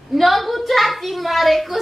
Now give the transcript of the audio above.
Non buttarti in mare.